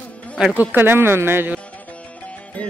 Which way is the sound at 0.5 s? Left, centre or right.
Right.